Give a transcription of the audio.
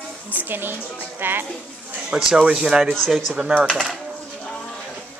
And skinny, like that. But so is United States of America.